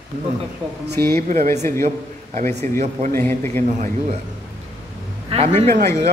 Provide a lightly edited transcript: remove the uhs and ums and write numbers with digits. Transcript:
Poco a poco. Sí, pero a veces Dios pone gente que nos ayuda. A mí me han ayudado.